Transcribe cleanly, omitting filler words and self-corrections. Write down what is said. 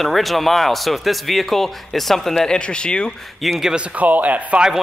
Original miles. So if this vehicle is something that interests you, you can give us a call at 510.